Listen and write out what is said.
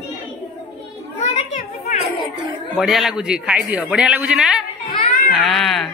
ବଢିଆ ଲାଗୁଛି, ଖାଇଦିଅ। ବଢିଆ ଲାଗୁଛି ନା? ହଁ।